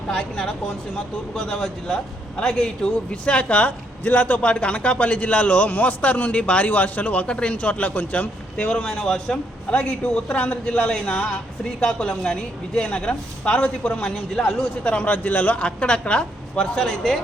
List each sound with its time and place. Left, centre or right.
0.1 s speech: centre
6.7 s speech: left
8.5 s speech: centre
14.3 s speech: centre
14.8 s speech: left; by 17.2 s centre